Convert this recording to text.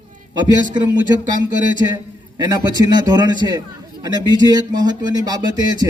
અભ્યાસક્રમ મુજબ કામ કરે છે, એના પછીના ધોરણ છે. અને બીજી એક મહત્વની બાબત એ છે.